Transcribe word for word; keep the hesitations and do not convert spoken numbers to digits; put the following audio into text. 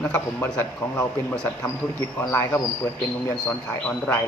นะครับผมบริษัทของเราเป็นบริษัททำธุรกิจออนไลน์ครับผมเปิดเป็นโรงเรียนสอนขายออนไลน์